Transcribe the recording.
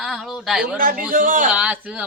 આ હાળો ડ્રાઈવર હું શું આ શું?